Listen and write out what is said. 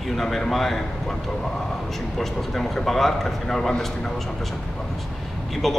Y una merma en cuanto a los impuestos que tenemos que pagar, que al final van destinados a empresas privadas. Y poco.